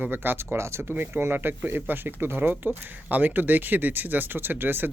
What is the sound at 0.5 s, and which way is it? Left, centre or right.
Speech, right.